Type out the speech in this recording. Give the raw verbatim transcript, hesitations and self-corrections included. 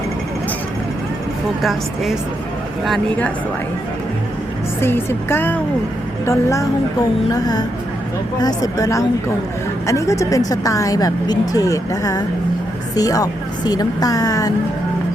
Focus S ร้านนี้ก็สวย สี่สิบเก้า ดอลลาร์ฮ่องกงนะคะ ห้าสิบ ดอลลาร์ฮ่องกง อันนี้ก็จะเป็นสไตล์แบบวินเทจนะคะ สีออกสีน้ำตาล